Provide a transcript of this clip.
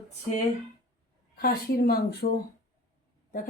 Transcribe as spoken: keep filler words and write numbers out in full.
হচ্ছে খাসির মাংস। দেখা।